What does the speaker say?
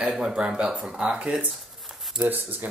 I have my brown belt from Arket. This is going